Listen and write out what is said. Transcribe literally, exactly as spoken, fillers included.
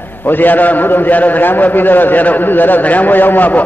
ဟိုဆရာတော်မုဒုံဆရာတော်စကံပွဲပြီးတော့ဆရာတော်ဥဒုဇာရစကံပွဲရောက်မှာပေါ့။